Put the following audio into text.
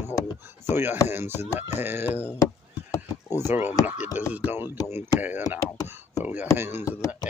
Throw your hands in the air. Oh, throw them like you just don't care now. Throw your hands in the